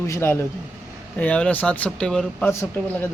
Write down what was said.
उशीर आले होते. तर यावेळेला 7 सप्टेंबर, 5 सप्टेंबरला काय.